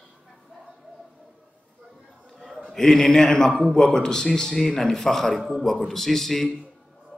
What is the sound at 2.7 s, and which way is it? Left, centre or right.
A man's voice, centre.